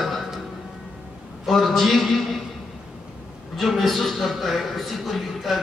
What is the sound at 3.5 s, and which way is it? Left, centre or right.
A man's voice, centre.